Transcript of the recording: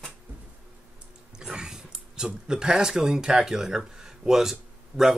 So the Pascaline calculator was